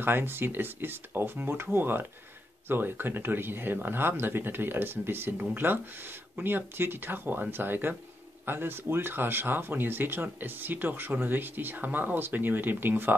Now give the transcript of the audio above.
Reinziehen, es ist auf dem Motorrad. So, ihr könnt natürlich einen Helm anhaben, da wird natürlich alles ein bisschen dunkler. Und ihr habt hier die Tachoanzeige, alles ultra scharf und ihr seht schon, es sieht doch schon richtig Hammer aus, wenn ihr mit dem Ding Fahrt.